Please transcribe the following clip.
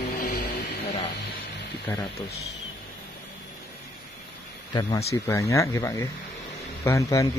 300. 300. Dan masih banyak nggih, Pak, nggih. Bahan-bahan.